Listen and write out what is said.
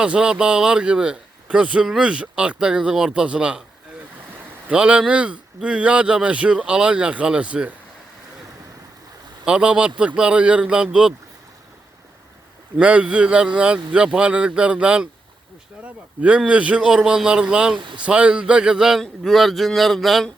Sıra dağlar gibi kösülmüş Akdeniz'in ortasına. Kalemiz dünyaca meşhur Alanya Kalesi. Adam attıkları yerinden tut, mevzilerinden, cephaneliklerinden, yemyeşil ormanlarından, sahilde gezen güvercinlerinden.